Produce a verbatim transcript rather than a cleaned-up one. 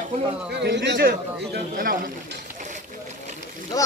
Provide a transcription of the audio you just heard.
দিয়েছে।